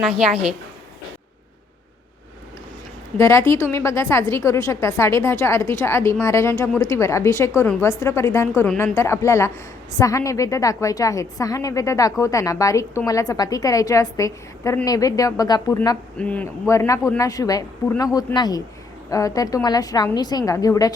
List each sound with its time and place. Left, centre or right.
3.2 s a woman's voice: centre
16.1 s a woman's voice: centre